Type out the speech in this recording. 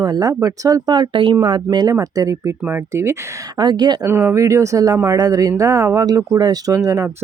ಅಲ್ಲ, ಬಟ್ ಸ್ವಲ್ಪ ಟೈಮ್ ಆದಮೇಲೆ ಮತ್ತೆ ರಿಪೀಟ್ ಮಾಡ್ತೀವಿ. ಹಾಗೆ ವೀಡಿಯೋಸ್ ಎಲ್ಲ ಮಾಡೋದ್ರಿಂದ ಆವಾಗಲೂ ಕೂಡ ಎಷ್ಟೊಂದು ಜನ.